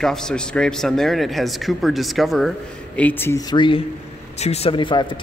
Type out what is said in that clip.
Scuffs or scrapes on there, and it has Cooper Discoverer AT3 275 50.